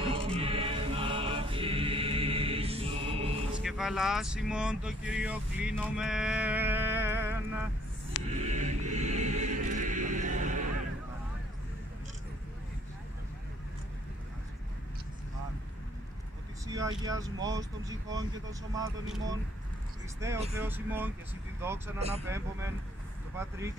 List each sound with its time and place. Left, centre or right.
0.1 s music: centre
3.5 s speech: centre
8.2 s music: left
8.5 s choir: right
16.6 s speech: centre
20.3 s speech: centre
20.6 s speech: centre